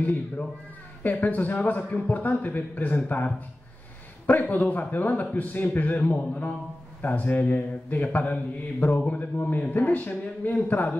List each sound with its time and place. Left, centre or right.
0.0 s a man's voice: left
4.3 s a man's voice: left